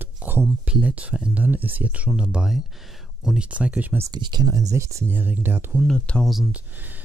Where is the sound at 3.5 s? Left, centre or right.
Right.